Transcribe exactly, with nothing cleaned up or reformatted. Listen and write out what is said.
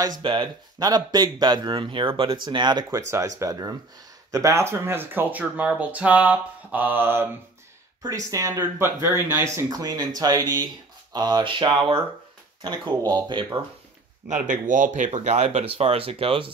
Bed. Not a big bedroom here, but it's an adequate size bedroom. The bathroom has a cultured marble top. Um, pretty standard, but very nice and clean and tidy. Uh, shower. Kind of cool wallpaper. Not a big wallpaper guy, but as far as it goes,